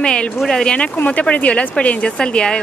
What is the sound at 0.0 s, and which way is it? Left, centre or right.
Speech, centre.